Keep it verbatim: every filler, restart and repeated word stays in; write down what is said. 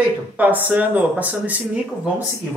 Passando, passando esse mico, vamos seguir.